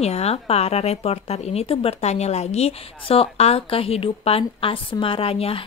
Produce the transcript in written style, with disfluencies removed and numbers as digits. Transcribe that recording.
Para reporter ini tuh bertanya lagi soal kehidupan asmaranya.